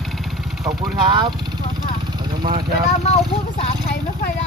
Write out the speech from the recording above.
ขอบคุณครับ ขอบคุณมากครับ เวลาเมาพูดภาษาไทยไม่ค่อยได้